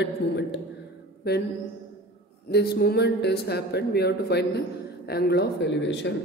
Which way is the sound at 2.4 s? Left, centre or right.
Left.